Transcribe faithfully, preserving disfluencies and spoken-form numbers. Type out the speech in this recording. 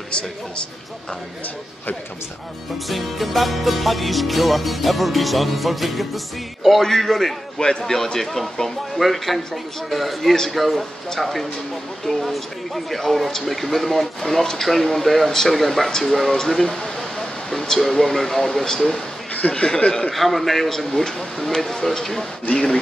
Sofas, and hope it comes down. From sinking that the paddy's cure, ever reason for drinking the sea. Are you running? Where did the idea come from? Where it came from was uh, years ago of tapping doors, anything you get hold of to make a rhythm on. And after training one day, instead of going back to where I was living, went to a well-known hardware store, hammer, nails and wood, and made the first tune. Are you going to be